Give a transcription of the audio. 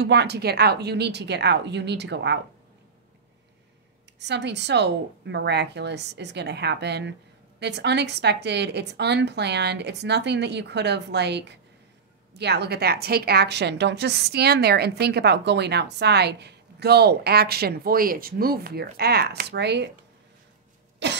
Want to get out. You need to get out. You need to go out. Something so miraculous is going to happen. It's unexpected. It's unplanned. It's nothing that you could have, like, yeah, look at that. Take action. Don't just stand there and think about going outside. Go, action, voyage, move your ass, right?